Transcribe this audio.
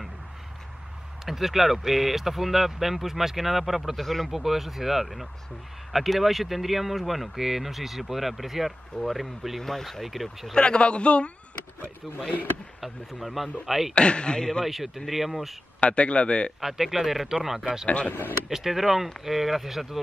Entonces, claro, esta funda ven pois máis que nada para protegerlo un pouco da suciedade, no? Sí. Aquí debaixo tendríamos, bueno, que non sei se se podrá apreciar, ou arrimo un pelín máis, aí creo que xa se Espera que fago zoom. Vai, zoom aí, hazme zoom al mando. Aí debaixo tendríamos a tecla de retorno a casa, vale? Este dron, gracias a todos.